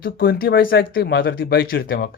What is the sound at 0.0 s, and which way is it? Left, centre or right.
Speech, left.